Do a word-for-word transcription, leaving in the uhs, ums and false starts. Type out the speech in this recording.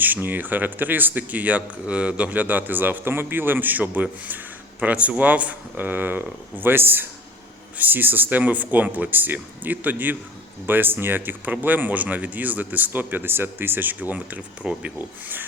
Характеристики, як е, доглядати за автомобілем, щоб працював е, весь, всі системи в комплексі. І тоді без ніяких проблем можна від'їздити сто п'ятдесят тисяч кілометрів пробігу.